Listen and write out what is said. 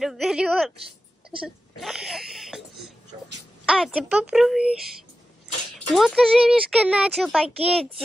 Берешь. А, ты попробуешь. Вот уже Мишка начал пакетик.